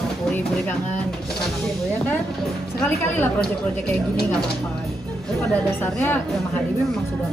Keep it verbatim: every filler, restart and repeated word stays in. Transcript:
Puri, Puri kangen gitu kan sama gue ya kan. Sekali-kali lah project-project kayak gini nggak apa-apa gitu. Tapi pada dasarnya ya Mahadewi memang sudah.